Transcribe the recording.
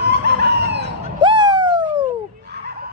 Woo!